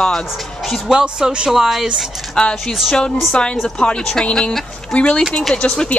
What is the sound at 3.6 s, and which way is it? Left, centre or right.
Speech, centre.